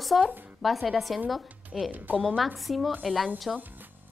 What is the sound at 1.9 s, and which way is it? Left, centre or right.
Speech, right.